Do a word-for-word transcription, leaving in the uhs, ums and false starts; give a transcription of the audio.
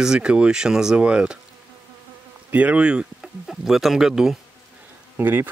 Язык его еще называют. Первый в этом году гриб.